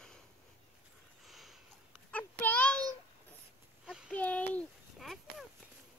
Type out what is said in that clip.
A bee. A bee. That's not.